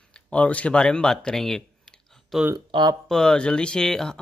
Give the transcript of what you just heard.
और उसके बारे में बात करेंगे। तो आप जल्दी से।